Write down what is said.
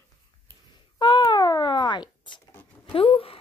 Alright. Who?